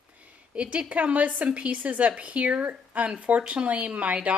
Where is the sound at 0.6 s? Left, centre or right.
Right.